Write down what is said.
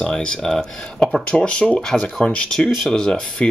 Size. Upper torso has a crunch too, so there's a